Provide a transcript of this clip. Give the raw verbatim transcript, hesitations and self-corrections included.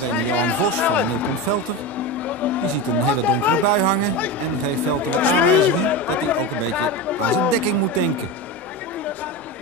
Johan Vos van Milton Velter. Die ziet een hele donkere bui hangen en geeft Velter wat aanwijzingen dat hij ook een beetje aan zijn dekking moet denken.